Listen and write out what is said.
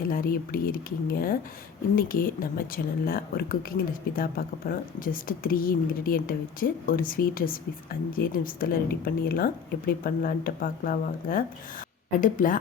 எல்லோரும் எப்படி இருக்கீங்க? இன்றைக்கி நம்ம சேனலில் ஒரு குக்கிங் ரெசிபி தான் பார்க்க போகிறோம். ஜஸ்ட்டு 3 இன்க்ரீடியண்ட்டை வச்சு ஒரு ஸ்வீட் ரெசிபிஸ் 5 நிமிஷத்தில் ரெடி பண்ணிடலாம். எப்படி பண்ணலான்ட்டு பார்க்கலாம் வாங்க. அடுப்பில்